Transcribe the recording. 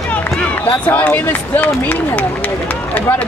That's how I made this deal of meeting him. Like, I brought a